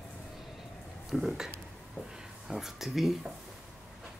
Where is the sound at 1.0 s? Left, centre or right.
Centre.